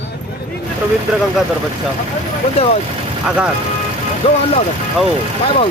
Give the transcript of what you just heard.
रवींद्र गंगाधर बच्चा. कोणत्या गावात? आघार. जो आणला होता? हो. काय भाव?